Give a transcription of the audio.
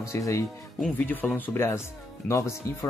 Vocês aí um vídeo falando sobre as novas informações.